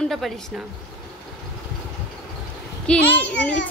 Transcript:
কোনটা পারিস না কি?